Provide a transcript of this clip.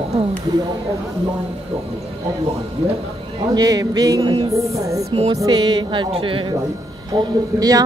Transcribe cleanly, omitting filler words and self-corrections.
ये विंग्स, समोसे, हर चीज़। यहाँ।